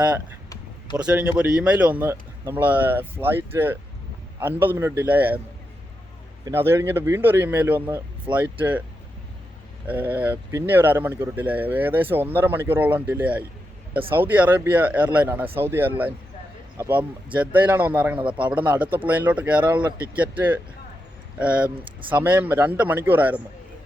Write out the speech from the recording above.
കുറച്ച് കഴിഞ്ഞപ്പോൾ ഒരു ഇമെയിൽ വന്ന് നമ്മളെ flight 50 minute delay ആയിരുന്നു. പിന്നെ അത് കഴിഞ്ഞിട്ട് വീണ്ടും ഒരു ഇമെയിൽ വന്ന് ഫ്ലൈറ്റ് പിന്നെ ഒരു അരമണിക്കൂർ ഡിലേ ആയി. ഏകദേശം 1.5 മണിക്കൂറോളം ഡിലേ ആയി. Saudi Arabia എയർലൈനാണ്, Saudi airline. അപ്പം ജദ്ദയിലാണ് വന്നിറങ്ങുന്നത്. അപ്പോൾ അവിടെ നിന്ന് അടുത്ത പ്ലെയിനിലോട്ട് കയറാനുള്ള ടിക്കറ്റ് സമയം 2 മണിക്കൂറായിരുന്നു.